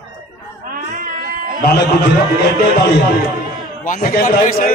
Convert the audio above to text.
4-0 ಎರಡನೇ ದಾಳಿಯಲ್ಲಿ second ride.